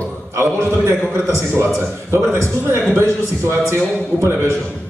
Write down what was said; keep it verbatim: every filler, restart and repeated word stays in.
Ale môže to byť aj konkrétna situácia. Dobre, tak skúsme nejakú bežnú situáciu, úplne bežnú.